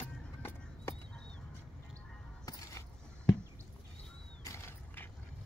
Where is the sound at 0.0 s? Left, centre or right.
Left.